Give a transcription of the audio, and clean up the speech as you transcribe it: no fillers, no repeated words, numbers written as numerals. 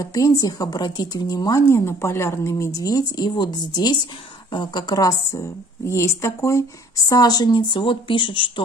Гортензиях обратите внимание на полярный медведь. И вот здесь как раз есть такой саженец. Вот пишет, что